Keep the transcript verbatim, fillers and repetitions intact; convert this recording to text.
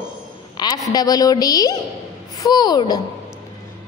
F double O D, food.